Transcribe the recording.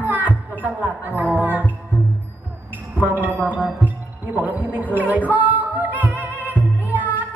เราตั้งหลักก่อน มามามามาพี่บอกแล้วพี่ไม่เคย ของดี อยาก